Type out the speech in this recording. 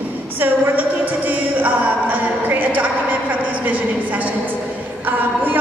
So we're looking to create a document from these visioning sessions. We